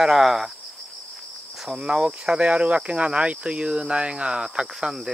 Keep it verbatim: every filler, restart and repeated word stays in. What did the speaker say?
らそんな大きさであるわけがないという苗がたくさん出